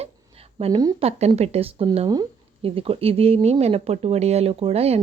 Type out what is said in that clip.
మనం పక్కన పెట్టేసుకుందాము. ఇది మినపట్టు వడియాలు కూడా.